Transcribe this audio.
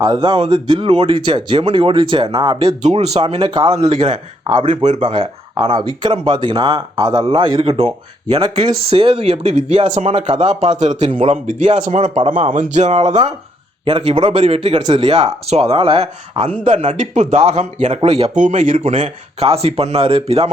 அதுதான் வந்து தில் ஓடிச்சே, ஜெமினி ஓடிச்சே, நான் அப்படியே தூள் சாமின்னு காலம் தெளிக்கிறேன் அப்படின்னு போயிருப்பாங்க. ஆனால் விக்ரம் பார்த்தீங்கன்னா அதெல்லாம் இருக்கட்டும், எனக்கு சேது எப்படி வித்தியாசமான கதாபாத்திரத்தின் மூலம் வித்தியாசமான படமாக அமைஞ்சனால தான் எனக்கு இவ்வளோ பெரிய வெற்றி கிடச்சது இல்லையா? ஸோ அதனால் அந்த நடிப்பு தாகம் எனக்குள்ளே எப்பவுமே இருக்குன்னு காசி பண்ணார், பிதா.